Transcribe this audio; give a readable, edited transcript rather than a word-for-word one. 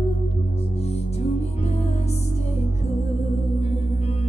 Dominus tecum.